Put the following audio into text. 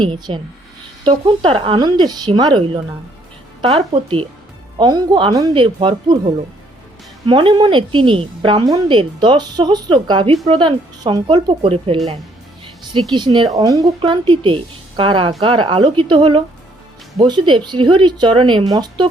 নিয়েছেন। তখন তার আনন্দের সীমা রইল না। তার প্রতি অঙ্গ আনন্দের ভরপুর হল। মনে মনে তিনি ব্রাহ্মণদের 10 সহস্র গাভী প্রদান সংকল্প করে ফেললেন। শ্রীকৃষ্ণের অঙ্গক্লান্তিতে কারাগার আলোকিত হল। বসুদেব শ্রীহরির চরণে মস্তক।